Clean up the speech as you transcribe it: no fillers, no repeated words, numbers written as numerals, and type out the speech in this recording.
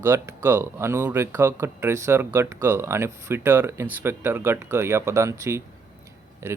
गट क, अनुरेखक ट्रेसर गट क आणि फिटर इन्स्पेक्टर गट क या पदांची.